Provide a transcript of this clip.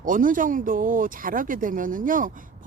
어느 정도 자라게 되면은요,